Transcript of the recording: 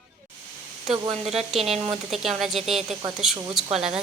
তো বন্ধুরা, ট্রেনের মধ্যে থেকে আমরা যেতে যেতে কত সবুজ কলা গাছ।